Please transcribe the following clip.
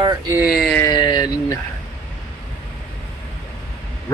In.